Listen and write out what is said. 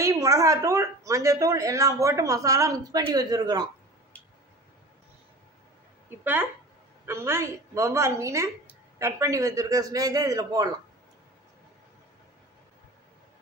மிளகாத்தூள், மஞ்சத்தூள் எல்லாம் போட்டு மசாலா மிக்ஸ் பண்ணி வச்சுருக்குறோம். இப்போ நம்ம வவ்வால் மீனை கட் பண்ணி வச்சுருக்க ஸ்லேஜை இதில் போடலாம்.